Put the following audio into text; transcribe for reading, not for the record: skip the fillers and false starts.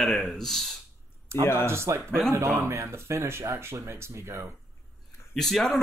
That is. I'm not just like putting it on, man. The finish actually makes me go. You see, I don't